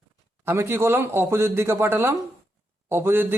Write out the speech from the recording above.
আমি কি করলাম? অপোজিট দিকে পাঠালাম, অপোজিট দিকে।